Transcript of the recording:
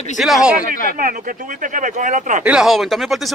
¿Y la joven? Hermano, que tuviste que ver con el atraco. ¿Y la joven también participó?